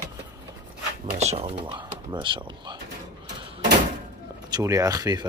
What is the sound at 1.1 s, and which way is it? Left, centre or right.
Speech, right.